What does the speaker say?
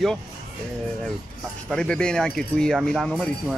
Starebbe bene anche qui a Milano Marittima.